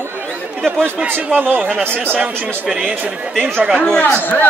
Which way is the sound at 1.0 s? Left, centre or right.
Right.